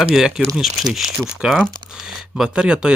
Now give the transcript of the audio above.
Jak i również przejściówka. Bateria to jest